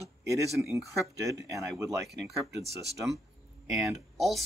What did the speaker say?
It isn't encrypted, and I would like an encrypted system. And also,